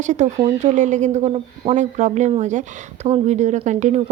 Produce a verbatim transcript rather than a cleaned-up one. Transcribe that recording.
তো ফোন চলে এলে কিন্তু কোনো অনেক প্রবলেম হয়ে যায়, তখন ভিডিওটা কন্টিনিউ।